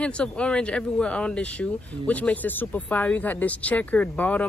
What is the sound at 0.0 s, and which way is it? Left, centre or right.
Speech, centre.